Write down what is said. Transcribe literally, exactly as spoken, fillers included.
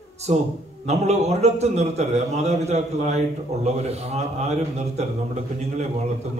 So നമ്മൾ ഒരിടത്ത് നിർത്തരുത്. മാതാപിതാക്കളായിട്ട് ഉള്ളവർ ആരും നിർത്തരുത് നമ്മുടെ കുഞ്ഞുങ്ങളെ വളർത്തുന്ന.